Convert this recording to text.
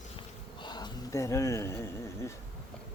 광대를.